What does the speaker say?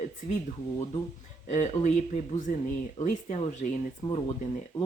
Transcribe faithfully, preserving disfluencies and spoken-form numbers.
Цвіт глоду, е, липи, бузини, листя ожини, смородини.